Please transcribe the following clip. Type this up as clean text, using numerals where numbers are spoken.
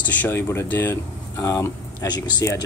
To show you what I did, as you can see, I